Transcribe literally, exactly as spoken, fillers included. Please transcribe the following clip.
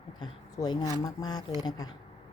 นะคะสวยงามมากๆเลยนะคะ